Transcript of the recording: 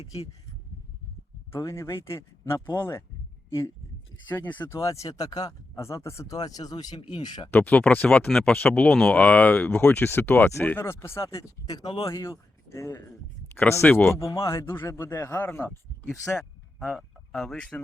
Які повинні вийти на поле. І сьогодні ситуація така, а завтра ситуація зовсім інша. Тобто працювати не по шаблону, а виходячи з ситуації. Можна розписати технологію Красиво. на листку бумаги, дуже буде гарно і все. А вийшли.